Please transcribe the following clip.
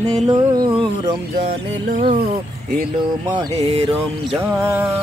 এলো রমজান এলো, এলো মাহে রমজান।